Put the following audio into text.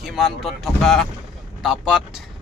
সীমান্তত থকা তাপাত।